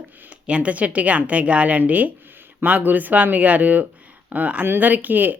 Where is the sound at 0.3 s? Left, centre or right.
Centre.